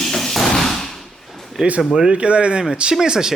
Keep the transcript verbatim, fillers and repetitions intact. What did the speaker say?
여기서 뭘 깨달아야 되냐면 치면서.